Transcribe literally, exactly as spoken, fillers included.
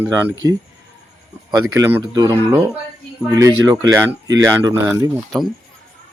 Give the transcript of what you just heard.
కేంద్రానికి పది కిలోమీటర్ దూరంలో విలేజ్లో ఒక ల్యాండ్, ఈ ల్యాండ్ ఉన్నదండి మొత్తం.